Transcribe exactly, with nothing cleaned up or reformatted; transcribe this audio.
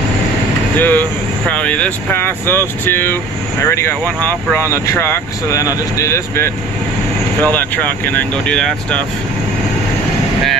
Do probably this pass, those two. I already got one hopper on the truck, so then I'll just do this bit, fill that truck, and then go do that stuff.